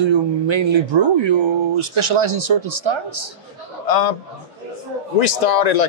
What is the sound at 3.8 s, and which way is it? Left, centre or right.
Speech, left.